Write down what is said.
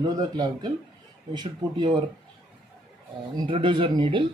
Below the clavicle, you should put your introducer needle.